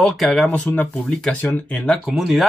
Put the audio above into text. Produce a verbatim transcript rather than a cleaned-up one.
O que hagamos una publicación en la comunidad.